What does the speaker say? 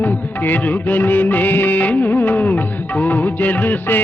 ఎరుగని నేను పూజలు.